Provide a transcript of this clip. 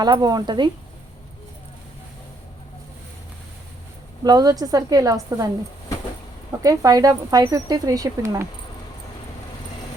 బాగుంటుంది. బ్లౌజ్ వచ్చేసరికి ఇలా వస్తుందండి. Okay, 550 free shipping ma'am.